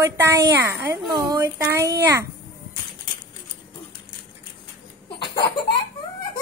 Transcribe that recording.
Tay à, hết mồ hôi tay à.